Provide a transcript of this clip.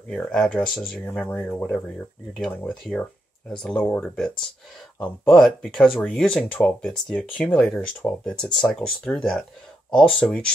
addresses or your memory or whatever you're dealing with here as the low order bits. But because we're using 12 bits, the accumulator is 12 bits, it cycles through that. Also, each